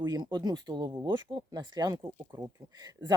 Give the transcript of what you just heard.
1 столову ложку на склянку окропу.